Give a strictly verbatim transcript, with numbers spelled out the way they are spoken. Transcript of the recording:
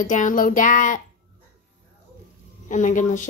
Download that, and I'm gonna show.